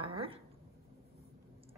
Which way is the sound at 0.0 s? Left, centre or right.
Centre.